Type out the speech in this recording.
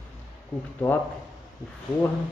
Cooktop, o forno.